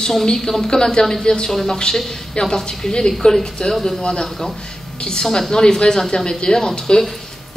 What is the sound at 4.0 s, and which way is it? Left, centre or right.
Speech, left.